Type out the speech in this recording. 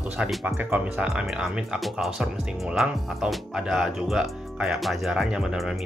Saat dipakai kalau misalnya amit-amit aku klausur mesti ngulang, atau ada juga kayak pelajaran yang benar-benar.